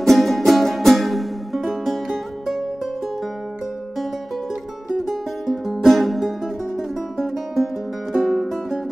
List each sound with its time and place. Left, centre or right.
0.0 s music: centre
4.9 s music: centre